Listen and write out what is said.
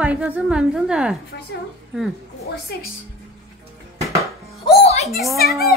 Five koj xwb mas me tub ntxawg. Or six. Oh, I did seven.